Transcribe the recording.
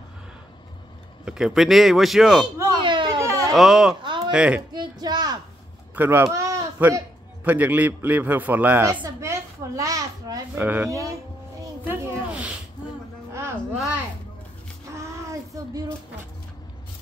Okay, Brittany, what's your? Thank you. Oh, hey. Always A good job. ເພິ່ນວ່າ ເພິ່ນຢາກ leave her for last. Save the best for last, right, Brittany? Thank you. All right. Ah, it's so beautiful.